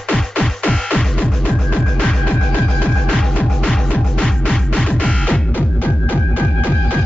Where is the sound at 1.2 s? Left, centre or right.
Left.